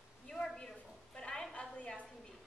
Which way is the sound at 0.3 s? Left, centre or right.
Centre.